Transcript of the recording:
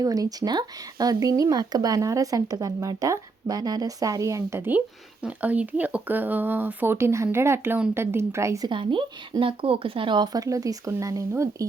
కొనిచ్చిన. దీన్ని మా అక్క బనారస్ అంటది అనమాట, బనారస్ శారీ అంటది. ఇది ఒక 1400 అట్లా ఉంటుంది దీని ప్రైస్. కానీ నాకు ఒకసారి ఆఫర్లో తీసుకున్నా నేను.